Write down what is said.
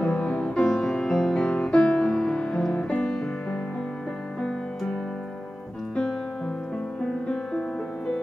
(no speech)